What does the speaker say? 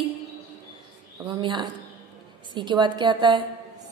अब हम यहाँ सी के बाद क्या आता है?